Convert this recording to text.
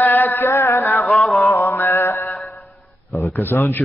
كان غراما. هغه کسان چې.